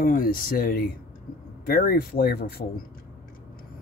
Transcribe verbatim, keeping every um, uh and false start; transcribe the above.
And acidity, very flavorful.